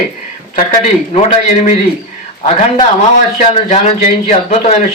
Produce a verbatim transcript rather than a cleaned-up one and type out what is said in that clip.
చక్కటి నూట ఎనిమిది అఖండ అమావాస్యాలను ధ్యానం చేయించి అద్భుతమైన.